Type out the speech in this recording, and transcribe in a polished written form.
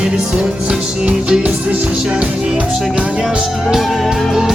Niebie słońce śni, ty jesteś dzisiaj i przeganiasz chmury.